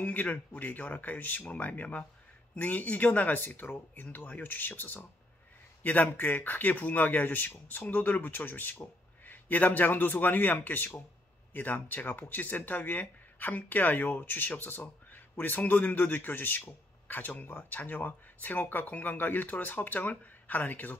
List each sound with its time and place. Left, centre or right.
0.0 s speech: left